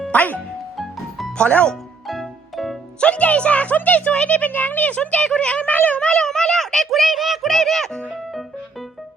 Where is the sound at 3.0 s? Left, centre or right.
Left.